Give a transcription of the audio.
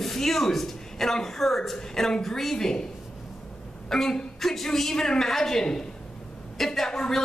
Confused, and I'm hurt, and I'm grieving. I mean, could you even imagine if that were really